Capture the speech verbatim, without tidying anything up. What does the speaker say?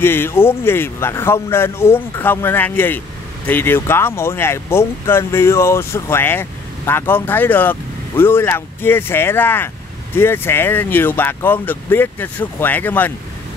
Gì uống gì và không nên uống, không nên ăn gì thì đều có mỗi ngày bốn kênh video sức khỏe. Bà con thấy được, vui lòng chia sẻ ra, chia sẻ nhiều bà con được biết cho sức khỏe cho mình.